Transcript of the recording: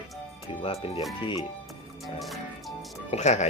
ถือว่าเป็นเหรียญที่ ค่อนข้างหา